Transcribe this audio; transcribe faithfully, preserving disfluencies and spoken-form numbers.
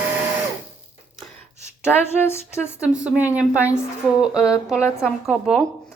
Szczerze, z czystym sumieniem Państwu polecam Kobo.